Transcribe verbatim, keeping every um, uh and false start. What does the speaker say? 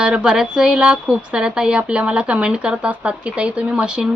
तर बऱ्याच वेळेला खूप साऱ्या ताई आपल्या मला कमेंट करत असतात की ताई, तुम्ही मशीन.